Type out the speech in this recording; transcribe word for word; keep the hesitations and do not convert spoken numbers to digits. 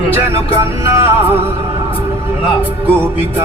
যেন কান্না কবিতা।